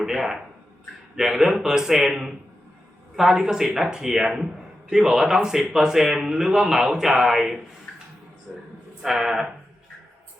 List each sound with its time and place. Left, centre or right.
0.0 s speech: centre
7.9 s a sound: centre
8.5 s a man's voice: centre
9.0 s speech: centre